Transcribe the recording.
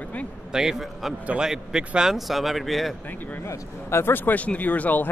With me. Thank you. I'm delighted. Big fan, so I'm happy to be here. Thank you very much. First question the viewers all